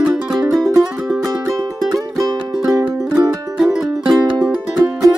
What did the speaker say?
(no speech)